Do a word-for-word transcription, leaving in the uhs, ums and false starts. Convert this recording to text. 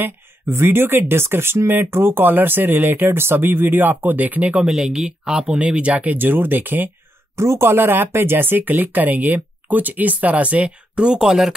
Video के description में true collar से रिलेटेड सभी वीडियो आपको देखने को मिलेंगी, आप उन्हें भी जाके जरूर देखें। True collar app पे जैसे क्लिक करेंगे कुछ इस तरह से ट्रू कॉलर।